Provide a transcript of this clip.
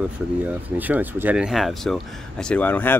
For the insurance, which I didn't have. So I said, well, I don't have.